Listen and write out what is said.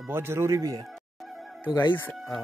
बहुत ज़रूरी भी है। तो गाइस।